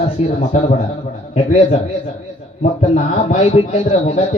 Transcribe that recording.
ಸೇರಿ ಮಾತಾಡಬೇಡ. ಯಾಕ್ರಿ ಸರ್? ಮತ್ತ ನಾ ಬಾಯಿ ಬಿಟ್ಟೆ ಅಂದ್ರೆ ಒಗತೆ.